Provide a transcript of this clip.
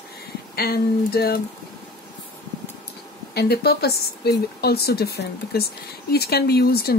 And the purpose will be also different because each can be used in